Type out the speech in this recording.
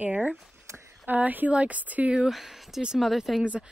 Air. He likes to do some other things.